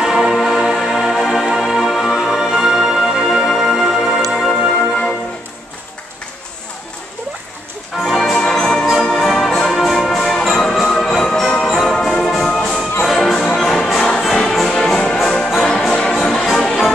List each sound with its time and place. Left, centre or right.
0.0 s music: centre
2.1 s music: centre
4.5 s music: centre
8.0 s music: centre
15.0 s music: centre